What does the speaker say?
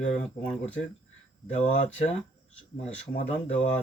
প্রমাণ করছি, দেওয়া আছে, মানে সমাধান দেওয়া।